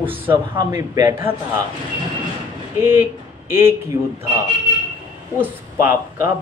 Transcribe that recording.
उस सभा में बैठा था, एक एक योद्धा उस पाप का